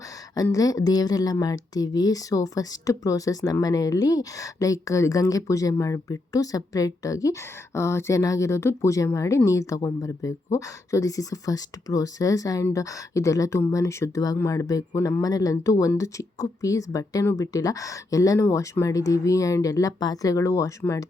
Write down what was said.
ಅಂದರೆ ದೇವರೆಲ್ಲ ಮಾಡ್ತೀವಿ. So first process ನಮ್ಮ ಮನೆಯಲ್ಲಿ ಲೈಕ್ ಗಂಗೆ ಪೂಜೆ ಮಾಡಿಬಿಟ್ಟು ಸಪ್ರೇಟಾಗಿ ಚೆನ್ನಾಗಿರೋದು ಪೂಜೆ ಮಾಡಿ ನೀರು ತೊಗೊಂಬರ್ಬೇಕು. So this is a first process. And ಇದೆಲ್ಲ ತುಂಬಾ ಶುದ್ಧವಾಗಿ ಮಾಡಬೇಕು. ನಮ್ಮ ಮನೇಲಂತೂ ಒಂದು ಚಿಕ್ಕ ಪೀಸ್ ಬಟ್ಟೆನೂ ಬಿಟ್ಟಿಲ್ಲ, ಎಲ್ಲನೂ ವಾಶ್ ಮಾಡಿದ್ದೀವಿ. ಆ್ಯಂಡ್ ಎಲ್ಲ ಪಾತ್ರೆಗಳು ವಾಶ್ ಮಾಡ್ತೀವಿ.